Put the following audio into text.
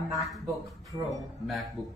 MacBook Pro. MacBook.